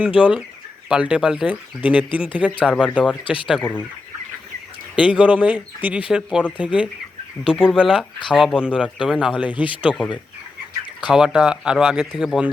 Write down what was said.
জল পাল্টে পাল্টে দিনে 3 থেকে 4 বার দেওয়ার চেষ্টা করুন। এই গরমে 30-এর পর থেকে দুপুরবেলা খাওয়া বন্ধ রাখতে হবে, না হলে হিটস্ট্রোক হবে। খাওয়াটা আরও আগের থেকে বন্ধ।